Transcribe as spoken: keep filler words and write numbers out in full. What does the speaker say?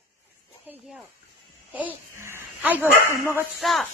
헤이요. 헤이. 아이고, 잘 먹었어.